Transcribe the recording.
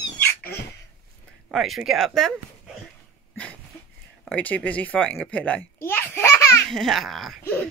Right, should we get up then? Are you too busy fighting a pillow? Yeah.